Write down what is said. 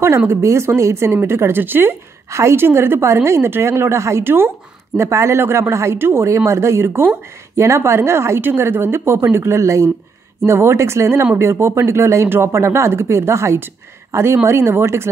இப்போ நமக்கு பேஸ் வந்து 8 சென்டிமீட்டர் கிடச்சிருச்சு. ஹைட்டுங்கிறது பாருங்கள், இந்த ட்ரையாங்கிளோட ஹைட்டும் இந்த பேரலோகிராமோட ஹைட்டும் ஒரே மாதிரி தான் இருக்கும். ஏன்னா பாருங்கள், ஹைட்டுங்கிறது வந்து பர்பண்டிகுலர் லைன். இந்த வேர்டெக்ஸ்லேருந்து நம்ம இப்படி ஒரு perpendicular line draw பண்ணோம்னா அதுக்கு பேர் தான் ஹைட். அதே மாதிரி இந்த வேர்டெக்ஸ்ல.